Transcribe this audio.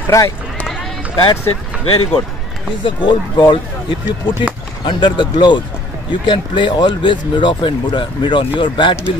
Try. That's it. Very good. This is a golf ball. If you put it under the gloves, you can play always mid off and mid on. Your bat will